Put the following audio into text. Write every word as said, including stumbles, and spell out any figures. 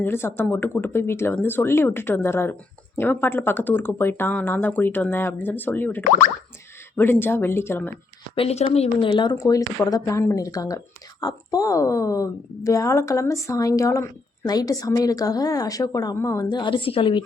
சொல்லி சத்தம் போட்டு கூட்டு போய் வீட்டில் வந்து சொல்லி விட்டுட்டு வந்துடுறாரு. இவன் பாட்டில் பக்கத்து ஊருக்கு போயிட்டான், நான் தான் கூட்டிகிட்டு வந்தேன் அப்படின்னு சொல்லி சொல்லி விட்டுட்டு போகிறாரு. விடிஞ்சா வெள்ளிக்கிழமை. வெள்ளிக்கிழமை இவங்க எல்லோரும் கோயிலுக்கு போகிறதா பிளான் பண்ணியிருக்காங்க. அப்போது வியாழக்கிழமை சாயங்காலம் நைட்டு சமையலுக்காக அசோக்கோட அம்மா வந்து அரிசி கழுவிட்டு.